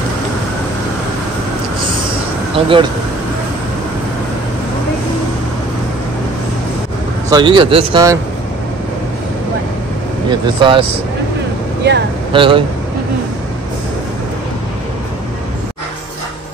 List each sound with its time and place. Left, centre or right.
2.5 s speech: centre
7.2 s speech: centre
10.4 s speech: centre
11.9 s speech: right
12.3 s speech: centre